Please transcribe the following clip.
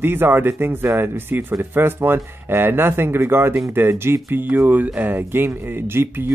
These are the things that I received for the first one. Nothing regarding the GPU GPU.